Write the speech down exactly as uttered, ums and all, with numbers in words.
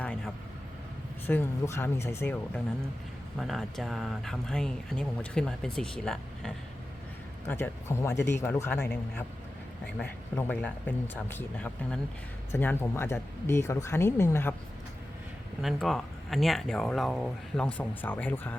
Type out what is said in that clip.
ได้นะครับ ซึ่งลูกค้ามี Zyxel ดังนั้นมันอาจจะทำให้อันนี้ผมก็จะขึ้นมาเป็น สี่ ขีดละอ่ะ ก็อาจจะของผมอาจจะดีกว่าลูกค้าหน่อยนึงนะครับ เห็นไหมลงไปอีกละเป็น สาม ขีดนะครับ ดังนั้นสัญญาณผมอาจจะดีกว่าลูกค้านิดนึงนะครับ ดังนั้นก็อันเนี้ยเดี๋ยวเราลองส่งเสาไปให้ลูกค้า